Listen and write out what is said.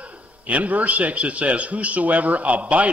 In verse 6 it says, Whosoever abideth.